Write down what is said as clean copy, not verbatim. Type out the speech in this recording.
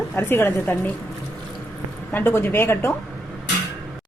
அரிசி களைஞ்ச தண்ணி. நண்டு கொஞ்சம் வேகட்டும்.